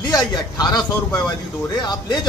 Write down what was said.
ले आइए 1800 रुपए वाली डोरे आप ले।